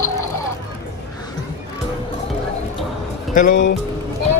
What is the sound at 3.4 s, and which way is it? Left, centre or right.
Speech, left.